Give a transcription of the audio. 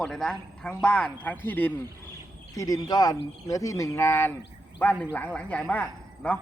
มดเลยนะ ทั้งบ้านทั้งที่ดิน ที่ดินก็เนื้อที่หนึ่งงาน บ้านหนึ่งหลังหลังใหญ่มากเนาะ.